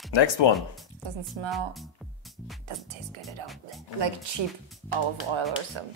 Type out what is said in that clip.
Next one. Doesn't smell, doesn't taste good at all. Like cheap olive oil or something.